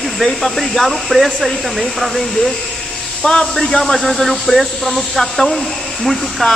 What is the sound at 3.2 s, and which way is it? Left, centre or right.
Speech, left.